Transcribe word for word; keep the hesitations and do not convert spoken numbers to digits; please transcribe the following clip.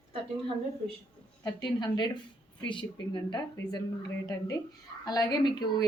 Thirteen hundred free shipping. Thirteen hundred free shipping అంట. Reasonable rate అండి. అలాగే మీకు.